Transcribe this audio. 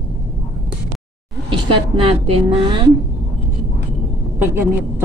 I-cut natin ng pag ganito.